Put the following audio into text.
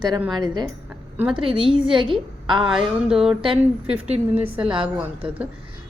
ಥರ ಮಾಡಿದರೆ ಮಾತ್ರ ಇದು ಈಸಿಯಾಗಿ ಒಂದು 10-15 ಮಿನಿಟ್ಸಲ್ಲಿ ಆಗುವಂಥದ್ದು.